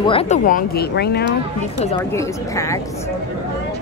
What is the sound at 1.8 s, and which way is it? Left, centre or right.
Speech, left.